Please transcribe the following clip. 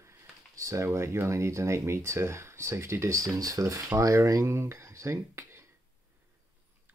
So you only need an 8 meter safety distance for the firing, I think.